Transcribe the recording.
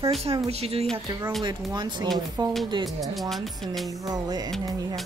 First time what you do, you have to roll it once and you fold it once, and then you roll it, and then you have